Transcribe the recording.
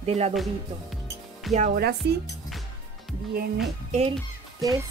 Del adobito. Y ahora sí, viene el queso.